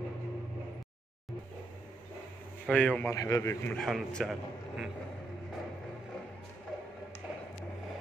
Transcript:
هيا مرحبا بكم الحانوت تاعنا.